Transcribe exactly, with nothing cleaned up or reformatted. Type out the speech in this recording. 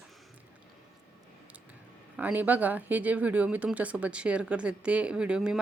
आणि बघा, हे जे व्हिडिओ मी तुमच्यासोबत शेअर करते ते व्हिडिओ मी.